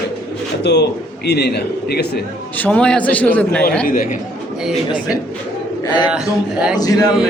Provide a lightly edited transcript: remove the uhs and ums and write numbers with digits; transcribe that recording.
এত ই নেই না, ঠিক আছে? সময় আছে, সুযোগ নাই, হ্যাঁ? Quality দেখেন, ঠিক আছে? এই দেখেন। একদম অরিজিনাল।